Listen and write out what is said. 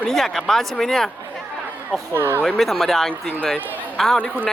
วันนี้อยากกลับบ้านใช่ไหมเนี่ย โอ้โห ไม่ธรรมดาจริงๆเลย อ้าว นี่คุณ